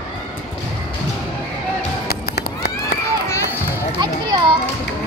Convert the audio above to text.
帰ってくるよ。